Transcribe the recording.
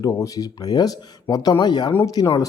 Overseas players. மொத்தமாக 204.